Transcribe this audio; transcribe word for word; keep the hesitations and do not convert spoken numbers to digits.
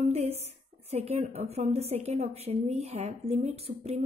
From this second, uh, from the second option we have limit supremum.